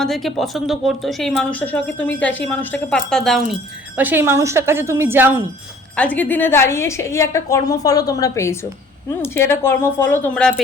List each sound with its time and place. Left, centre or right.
0.0 s a woman's voice: centre
6.0 s a woman's voice: centre